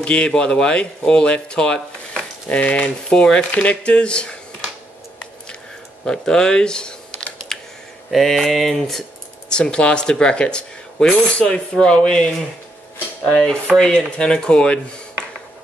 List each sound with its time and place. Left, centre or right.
0.0 s speech: centre
6.0 s speech: centre
7.5 s computer keyboard: centre
8.1 s mantra: centre
9.5 s speech: centre
13.7 s speech: centre